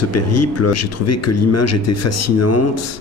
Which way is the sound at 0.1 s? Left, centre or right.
Left.